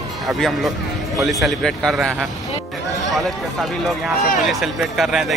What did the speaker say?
अभी हम लोग होली सेलिब्रेट कर रहे हैं। कॉलेज के सभी लोग यहाँ पे होली सेलिब्रेट कर रहे हैं।